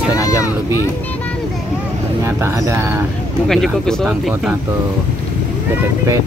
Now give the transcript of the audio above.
Setengah jam lebih. Ternyata ada mobil angkutan kota atau PT-PT.